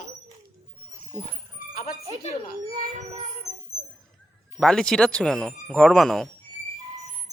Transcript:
আবার ছিটিও না। বালি ছিটাচ্ছ কেন? ঘর বানাও।